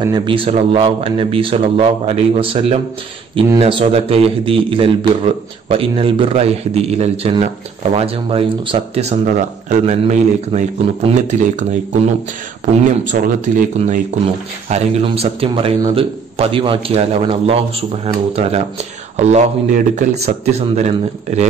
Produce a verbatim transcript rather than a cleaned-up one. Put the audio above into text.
നബി സല്ലല്ലാഹു അന്നബി സല്ലല്ലാഹു അലൈഹി വസല്ലം ഇന്ന സ്വദഖ യഹ്ദി ഇലൽ ബിർ വ ഇന്നൽ ബിർറ യഹ്ദി ഇലൽ ജന്ന. പ്രവാചകൻ പറയുന്നു, സത്യസന്ധത അത് നന്മയിലേക്ക് നയിക്കുന്നു, പുണ്യത്തിലേക്ക് നയിക്കുന്നു, പുണ്യം സ്വർഗത്തിലേക്ക് നയിക്കുന്നു. ആരെങ്കിലും സത്യം പറയുന്നത് പതിവാക്കിയാൽ അവൻ അള്ളാഹു സുബ്ഹാനഹു വതആല അള്ളാഹുവിന്റെ അടുക്കൽ സത്യസന്ധനെന്ന്.